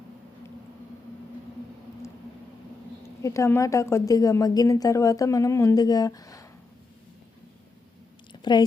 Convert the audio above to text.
ఈ టమాటా కొద్దిగా మగ్గిన తర్వాత మనం ముందుగా ఫ్రై